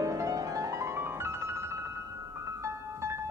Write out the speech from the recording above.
(no speech)